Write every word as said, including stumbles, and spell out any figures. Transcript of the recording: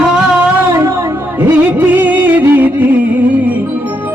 এই পিরিতি।